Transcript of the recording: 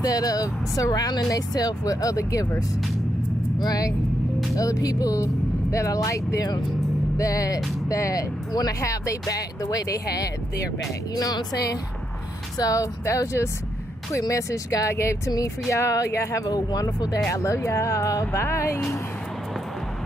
Instead of surrounding themselves with other givers, right? Other people that are like them, that want to have their back the way they had their back. You know what I'm saying? So that was just a quick message God gave to me for y'all. Y'all have a wonderful day. I love y'all. Bye.